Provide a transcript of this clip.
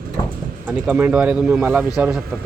आणि कमेंटद्वारे तुम्ही मला विचारू शकता.